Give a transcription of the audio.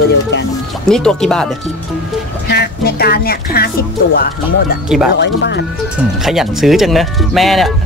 เดียวกัน นี่ตัวกี่บาทเนี่ย ฮะในการเนี่ย50ตัวทั้งหมดอ่ะ กี่บาท 100 กว่าบาท ขยันซื้อจังนะแม่เนี่ย